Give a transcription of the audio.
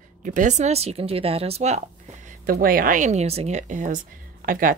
your business, you can do that as well. The way I am using it is I've got